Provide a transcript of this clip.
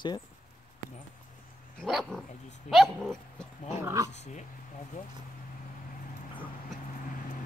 See it? No. I just figured Mom wants to see it. I'll go.